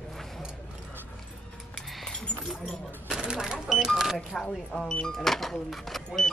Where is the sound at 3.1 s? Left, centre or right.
Right.